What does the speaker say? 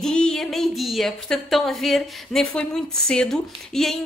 Meio-dia, portanto estão a ver, nem foi muito cedo e ainda